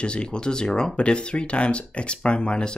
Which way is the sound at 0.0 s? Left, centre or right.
Left.